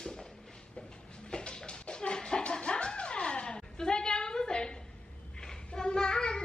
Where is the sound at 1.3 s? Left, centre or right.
Left.